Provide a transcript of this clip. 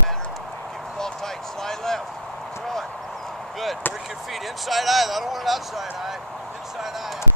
Andrew. Keep the ball tight. Slide left. Throw it. Good. Work your feet inside eye. I don't want it outside eye. Inside eye.